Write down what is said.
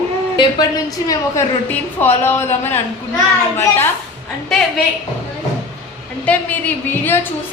రేపటి నుంచి మేము ఒక రొటీన్ ఫాలో అవుదామని అనుకుంటున్నాం అనమాట. అంటే మీరు ఈ వీడియో చూసి.